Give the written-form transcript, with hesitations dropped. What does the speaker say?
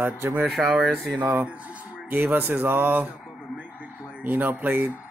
Jameill Showers, you know, gave us his all. You know, played.